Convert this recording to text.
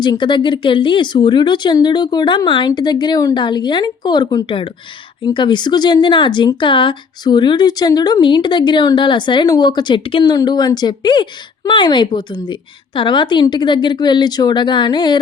జింక దగ్గరికి వెళ్ళి సూర్యుడు చంద్రుడు కూడా మా ఇంటి దగ్గరే ఉండాలి అని కోరుకుంటాడు. ఇంకా విసుగు చెందిన ఆ జింక సూర్యుడు చంద్రుడు మీ ఇంటి దగ్గరే ఉండాలా, సరే నువ్వు ఒక చెట్టు కింద ఉండు అని చెప్పి మాయమైపోతుంది. తర్వాత ఇంటికి దగ్గరికి వెళ్ళి చూడగానే.